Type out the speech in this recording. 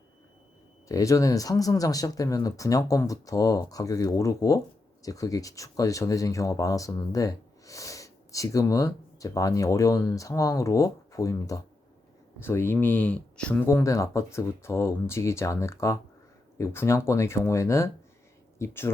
예전에는 상승장 시작되면 분양권부터 가격이 오르고 이제 그게 기초까지 전해지는 경우가 많았었는데 지금은 이제 많이 어려운 상황으로 보입니다. 그래서 이미 준공된 아파트부터 움직이지 않을까. 그리고 분양권의 경우에는 입주를